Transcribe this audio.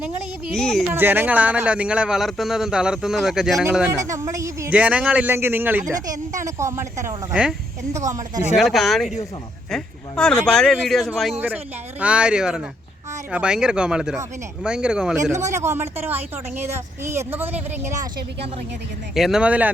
നിങ്ങൾ ഈ ഈ ജനങ്ങളാണല്ലോ നിങ്ങളെ വളർത്തുന്നതും തളർത്തുന്നതൊക്കെ, ജനങ്ങൾ തന്നെ. നമ്മൾ ഈ വീഡിയോ ജനങ്ങളില്ലെങ്കിൽ നിങ്ങളില്ല. അതിനകത്ത് എന്താണ് കോമാളിത്തരം ഉള്ളത്? ഏ? എന്ത് കോമാളിത്തരം? നിങ്ങൾ കാണി ആണെന്ന് പഴയ വീഡിയോസ് ഭയങ്കര, ആര് പറഞ്ഞു? ഭയങ്കര കോമാളിത്തരം, ഭയങ്കര കോമാളിത്തരം. എന്ന് മുതലേ കോമാളിത്തരമായി തുടങ്ങിയത്? ഈ എന്ന് മുതലേ ഇവരിങ്ങനെ ആക്ഷേപിക്കാൻ തുടങ്ങിയിരിക്കുന്നത്? എന്ന് മുതലാ.